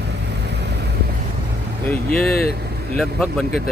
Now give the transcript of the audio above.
तो ये लगभग बनके।